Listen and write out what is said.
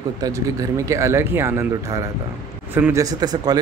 कुत्ता जो कि गर्मी के अलग ही आनंद उठा रहा था। फिर मैं जैसे तैसे कॉलेज।